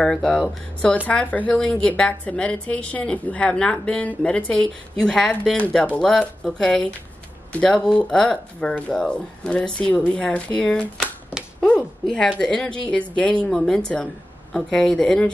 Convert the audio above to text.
Virgo. So a time for healing. Get back to meditation. If you have not been, meditate. If you have been, double up, okay? Double up, Virgo. Let us see what we have here. Ooh, we have the energy is gaining momentum, okay? The energy.